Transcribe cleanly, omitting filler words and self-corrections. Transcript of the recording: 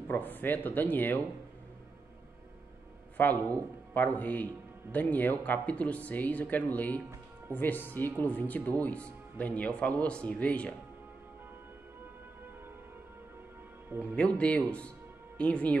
O profeta Daniel falou para o rei. Daniel capítulo 6, eu quero ler o versículo 22. Daniel falou assim, veja: o meu Deus enviou